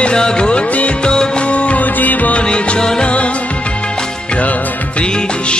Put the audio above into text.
না গতি তবু জীবনে চলা। রাত্রি।